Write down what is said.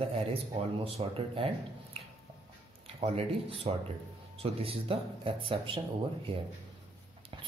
The array is almost sorted and already sorted. So this is the exception over here.